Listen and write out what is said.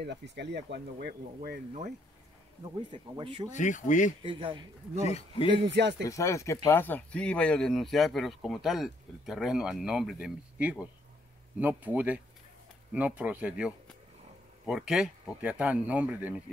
La fiscalía cuando fue Noé, ¿no fuiste con Huechu? Sí fui. No, sí fui. Denunciaste. Pues ¿sabes qué pasa? Sí iba a denunciar, pero como tal el terreno a nombre de mis hijos, no pude, no procedió. ¿Por qué? Porque ya está a nombre de mis hijos.